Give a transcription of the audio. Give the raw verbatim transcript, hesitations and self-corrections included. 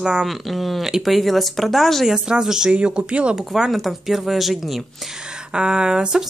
И появилась в продаже, я сразу же ее купила буквально там в первые же дни. Собственно,